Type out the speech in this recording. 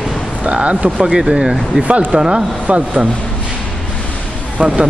Tantos paquetes, mira. Y faltan, ¿ah? Faltan. Faltan.